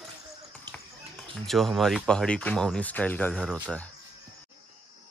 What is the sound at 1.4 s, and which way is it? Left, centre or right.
Speech, centre.